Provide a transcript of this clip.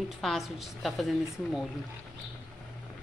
Muito fácil de estar fazendo esse molho.